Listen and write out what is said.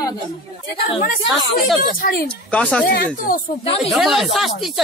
কার শাস্তি চাইছে? শাস্তি।